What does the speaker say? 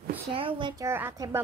Share with your Ate.